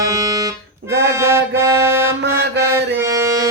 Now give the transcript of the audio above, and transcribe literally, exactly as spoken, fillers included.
ग ग ग म ग रे.